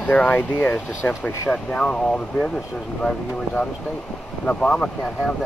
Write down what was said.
Their idea is to simply shut down all the businesses and drive the humans out of state. And Obama can't have that.